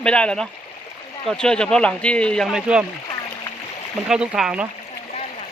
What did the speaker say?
ไม่ได้แล้วเนาะ ก็ช่วยเฉพาะหลังที่ยังไม่ท่วม มันเข้าทุกทางเนาะ